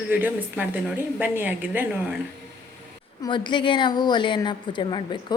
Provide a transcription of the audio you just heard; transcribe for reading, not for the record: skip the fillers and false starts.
Video miss ಮಾಡದೆ ನೋಡಿ. ಬನ್ನಿ ಆಗಿದ್ರೆ ನೋಡೋಣ. ಮೊದಲಿಗೆ ನಾವು ಒಲೆಯನ್ನು ಪೂಜೆ ಮಾಡಬೇಕು.